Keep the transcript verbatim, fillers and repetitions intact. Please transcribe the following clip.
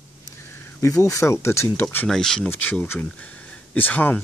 We've all felt that indoctrination of children is harmful.